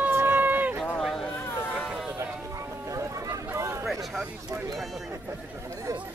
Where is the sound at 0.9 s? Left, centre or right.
Centre.